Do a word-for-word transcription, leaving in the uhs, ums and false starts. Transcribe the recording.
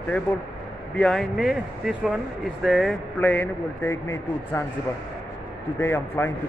Table behind me, this one is the plane will take me to Zanzibar. Today I'm flying to